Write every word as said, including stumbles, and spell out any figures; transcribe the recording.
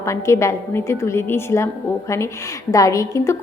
পাপানকে ব্যালকনিতে তুলে দিয়েছিলাম, ও ওখানে দাঁড়িয়ে কিন্তু।